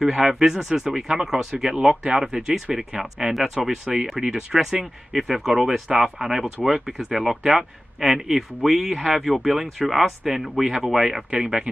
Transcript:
Who have businesses that we come across who get locked out of their G Suite accounts. And that's obviously pretty distressing if they've got all their staff unable to work because they're locked out. And if we have your billing through us, then we have a way of getting back in.